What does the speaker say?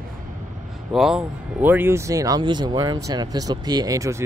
Well, I'm using worms and a Pistol Pete. Angel's